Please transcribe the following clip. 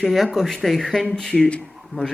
Się jakoś tej chęci, może.